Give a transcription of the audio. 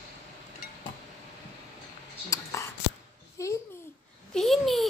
Feed me. Feed me.